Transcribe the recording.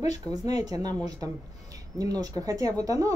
Бэшка, вы знаете, она может там немножко, хотя вот она